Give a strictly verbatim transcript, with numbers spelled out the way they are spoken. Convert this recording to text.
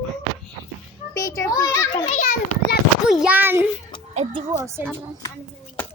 Picture, picture. Uy, ano yan? Vlog ko yan. Eh, di ko, cellphone.